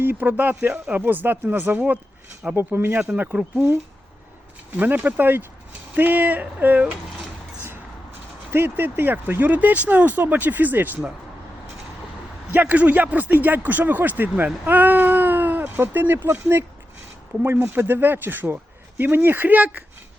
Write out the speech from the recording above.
Її продати або здати на завод, або поміняти на крупу. Мене питають: ти як то, юридична особа чи фізична? Я кажу, я простий дядько, що ви хочете від мене? А, то ти не платник, по-моєму, ПДВ чи що. І мені хряк.